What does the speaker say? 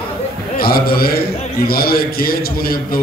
ಆದರೆ ಈಗಾಗಲೇ KH ಮುನಿಯಪ್ಪನವರು.